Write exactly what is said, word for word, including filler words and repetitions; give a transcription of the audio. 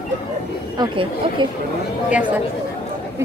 Okay, okay. Yes, sir.